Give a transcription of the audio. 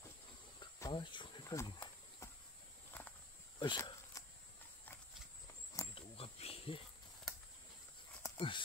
아, 좀 헷갈리네. 아이샤. 얘도 오가피.